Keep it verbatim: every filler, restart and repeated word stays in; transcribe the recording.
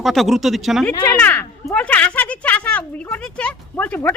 কথা গুরুত্ব দিচ্ছে না? দিচ্ছে না, বলছে আশা দিচ্ছে, আশা ই করে দিচ্ছে, বলছে ভোট।